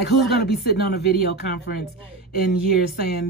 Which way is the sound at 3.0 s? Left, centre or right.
Left.